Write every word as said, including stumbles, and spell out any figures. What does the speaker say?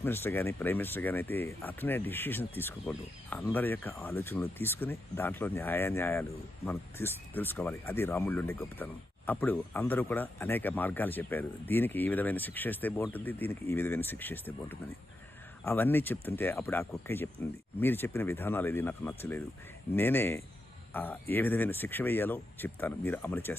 Minister కానీ prime minister కానీ అయితే అతనే డిసిషన్ తీసుకోకూడదు. అందరి యొక్క ఆలోచనలు తీసుకుని దాంట్లో న్యాయాన్యాయాలు మనం తెలుసుకోవాలి. అది రాముళ్ళు ఉండే గొప్పతనం. అప్పుడు అందరూ కూడా అనేక మార్గాలు చెప్పారు. దీనికి ఈ విధమైన శిక్ష వేస్తే బాగుంటుంది, దీనికి ఈ విధమైన శిక్ష వేస్తే బాగుంటుందని. అవన్నీ చెప్తుంటే అప్పుడు ఆ కుక్కే చెప్తుంది, మీరు చెప్పిన విధానాలు ఇది నాకు నచ్చలేదు, నేనే ఆ ఏ విధమైన శిక్ష వేయాలో చెప్తాను, మీరు అమలు చేస్తారు.